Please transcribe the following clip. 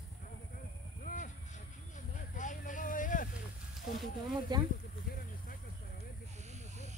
Continuamos ya.